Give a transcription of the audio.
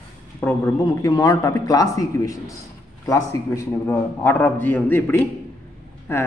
அப்புறம் ரொம்ப முக்கியமான topic class equations. Class equation order of ஜியை வந்து எப்படி